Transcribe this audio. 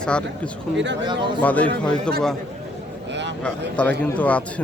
আর কিছুক্ষণ বাদেই হয়তো বা তারা কিন্তু আছে।